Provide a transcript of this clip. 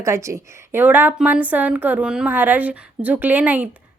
एवढा अपमान सहन करून महाराज झुकले नाहीत.